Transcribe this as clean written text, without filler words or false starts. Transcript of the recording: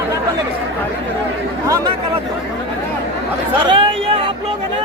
हाँ, मैं करवा दूँ। अरे ये आप लोग है ना।